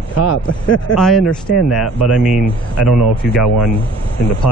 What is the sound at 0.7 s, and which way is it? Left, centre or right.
Speech, centre.